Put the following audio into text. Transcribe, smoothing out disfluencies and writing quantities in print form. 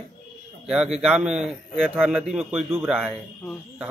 क्या कि गांव में अथवा नदी में कोई डूब रहा है तो।